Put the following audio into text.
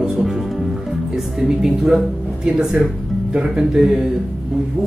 Los otros. Mi pintura tiende a ser de repente muy dibujo.